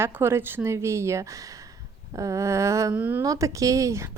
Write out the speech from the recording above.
коричневіє. Ну, такий.